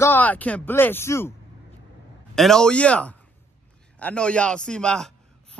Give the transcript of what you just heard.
God can bless you. And oh yeah, I know y'all see my